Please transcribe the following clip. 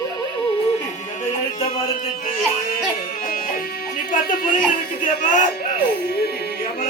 அந்த எழுத்த மறந்துட்டு நீ பத்து புள்ளைங்களை விட்டுட்டியம்மா.